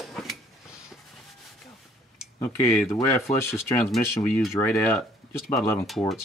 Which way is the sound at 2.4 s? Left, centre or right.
Centre.